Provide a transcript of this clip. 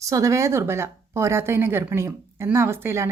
സ്വതവേ ദുർബല, പോരാത്തതിന് ഗർഭിണിയും എന്ന അവസ്ഥയിലാണ്.